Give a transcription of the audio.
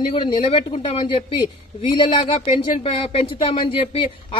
కూడా నిలబెట్టుకుంటామని చెప్పి, వీళ్ళలాగా పెన్షన్ పెంచుతామని చెప్పి.